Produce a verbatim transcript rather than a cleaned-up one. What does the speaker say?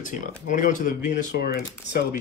Team up. I want to go into the Venusaur and Celebi.